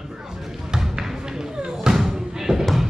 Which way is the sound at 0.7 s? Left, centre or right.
Centre.